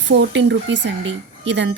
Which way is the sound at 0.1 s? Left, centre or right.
Right.